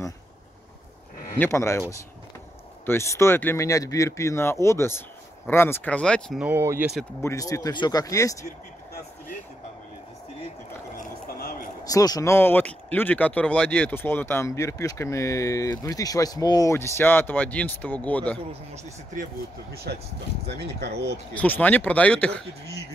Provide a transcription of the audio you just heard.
Мне понравилось. То есть, стоит ли менять BRP на Odes? Рано сказать, но если это будет действительно все как есть. BRP 15-летний там или 10-летний, который надо восстанавливать. Слушай, но вот люди, которые владеют условно там BRP-шками 2008, 2010, 2011 года. Которые уже, может, если требуют вмешательства, замене коробки. Слушай, ну они продают их.